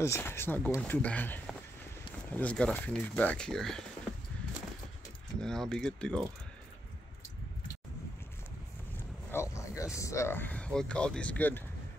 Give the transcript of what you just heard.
It's not going too bad. I just got to finish back here and then I'll be good to go. Well, I guess we'll call this good.